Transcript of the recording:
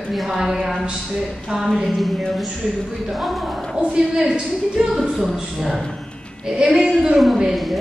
Bir hale gelmişti. Tamir edilmiyordu, şuydu buydu ama o filmler için gidiyorduk sonuçta. Emeğin durumu belli.